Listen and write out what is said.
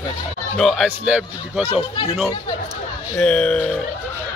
No, I slept because of.